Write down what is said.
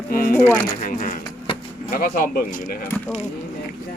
ห่วง ห่างๆแล้วก็ซอมเบิ่งอยู่นะครับ โอ้